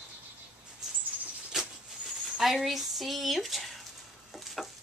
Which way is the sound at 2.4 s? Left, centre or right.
Centre.